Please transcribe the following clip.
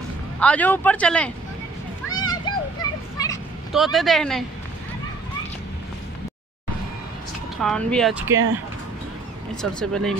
आ जाओ ऊपर चलें तोते देखने। पठान भी आ चुके हैं। सबसे पहले।